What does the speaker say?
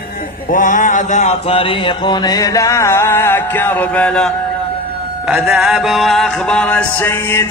وهذا طريق إلى كربلاء. فذهب وأخبر السيد.